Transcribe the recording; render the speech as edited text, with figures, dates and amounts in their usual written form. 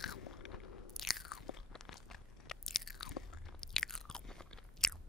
(no speech)